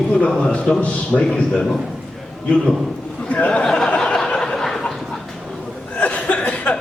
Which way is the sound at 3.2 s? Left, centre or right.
Left.